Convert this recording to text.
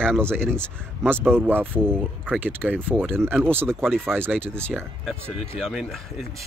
Handles the innings must bode well for cricket going forward, and also the qualifiers later this year. Absolutely. I mean,